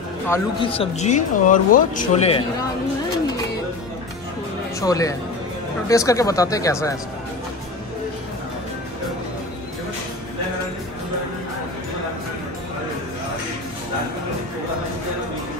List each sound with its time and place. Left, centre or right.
0.3 s speech: centre
4.7 s speech: centre